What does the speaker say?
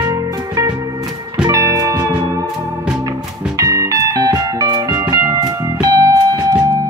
(no speech)